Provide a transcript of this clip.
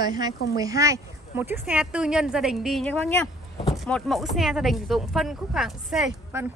2012, một chiếc xe tư nhân gia đình đi nhé các bác nhé. Một mẫu xe gia đình sử dụng phân khúc hạng C, phân.